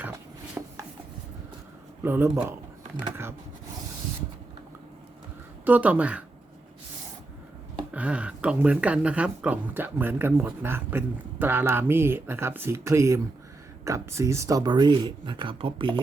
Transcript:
ครับ โรลเลอร์บอลนะครับ ตัวต่อมา กล่องเหมือนกันนะครับ กล่องจะเหมือนกันหมดนะ เป็นตราลามี่นะครับ สีครีม กับสีสตรอเบอรี่นะครับ เพราะปีนี้